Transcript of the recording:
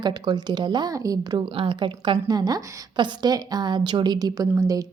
ಕಟ್ಕೊಳ್ತೀರಲ್ಲ ಇಬ್ಬರು ಕಂಕಣನ ಫಸ್ಟೇ ಜೋಡಿ ದೀಪದ ಮುಂದೆ.